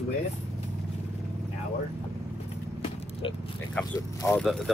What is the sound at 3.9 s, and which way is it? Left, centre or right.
Speech, centre.